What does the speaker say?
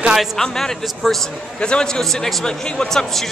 Guys, I'm mad at this person because I went to go sit next to her like, hey, what's up? She